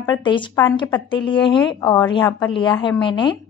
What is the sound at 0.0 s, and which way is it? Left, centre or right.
A woman's voice, centre.